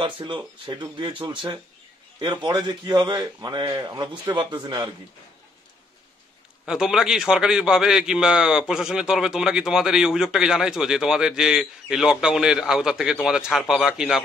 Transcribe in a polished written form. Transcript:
ছিল সেটুক দিয়ে চলছে। এরপরে যে কি হবে মানে আমরা বুঝতে পারতেছি না আর কি। তোমরা কি সরকারিভাবে কিংবা প্রশাসনের তরফে তোমরা কি তোমাদের এই অভিযোগটাকে জানাইছো যে তোমাদের যে এই লকডাউনের আওতা থেকে তোমাদের ছাড় পাবা কি না?